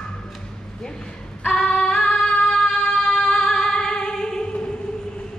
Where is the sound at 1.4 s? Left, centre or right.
Left.